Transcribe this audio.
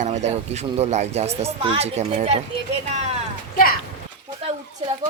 আমি দেখো কি সুন্দর লাগছে, আস্তে আস্তে তুলছি ক্যামেরাটা। দেবে না। কোথায় উঠছে দেখো।